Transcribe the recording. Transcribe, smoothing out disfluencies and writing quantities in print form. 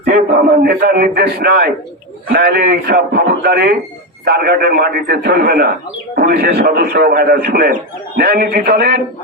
যেহেতু আমার নেতার নির্দেশ নাই, নাইলে এইসব খবরদারি চারঘাটের মাটিতে চলবে না। পুলিশের সদস্য ভাইরা শুনেন, ন্যায় নীতি চলেন।